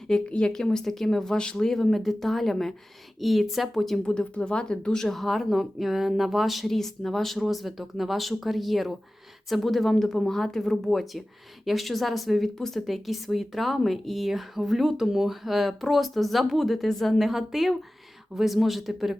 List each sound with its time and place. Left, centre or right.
0.3 s speech: left
0.5 s speech: centre
4.0 s speech: left
5.0 s speech: centre
12.5 s speech: centre
12.8 s speech: centre